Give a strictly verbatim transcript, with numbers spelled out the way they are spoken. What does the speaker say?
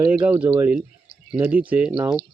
तळेगावजवळील नदीचे नाव.